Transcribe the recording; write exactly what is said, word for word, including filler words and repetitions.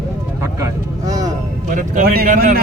Hakka आहे. परत comment करणार.